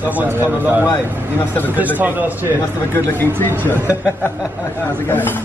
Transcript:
Someone's come a long way. You must have a good looking teacher. How's it going?